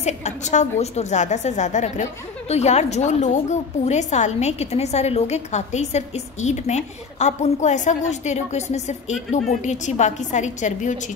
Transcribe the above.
से अच्छा गोश्त और ज़्यादा से ज़्यादा रख रहे हो, तो यार जो लोग पूरे साल में, कितने सारे लोग हैं खाते ही सिर्फ इस ईद में, आप उनको ऐसा गोश्त दे रहे हो कि इसमें सिर्फ एक दो बोटी अच्छी, बाकी सारी चर्बी और।